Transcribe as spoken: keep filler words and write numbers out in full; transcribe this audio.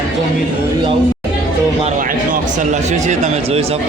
તો મેં દોર્યું આવું, તો મારા વાઈફનો અક્ષર લખ્યું છે, તમે જોઈ શકો.